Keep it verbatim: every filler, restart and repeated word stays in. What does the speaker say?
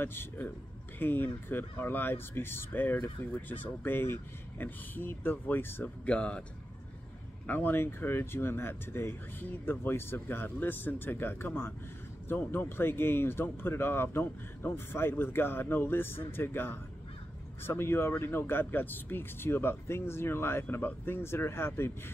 Much uh, pain could our lives be spared if we would just obey and heed the voice of God. I want to encourage you in that today. Heed the voice of God. Listen to God. Come on. Don't, don't play games. Don't put it off. Don't, don't fight with God. No, listen to God. Some of you already know God, God speaks to you about things in your life and about things that are happening.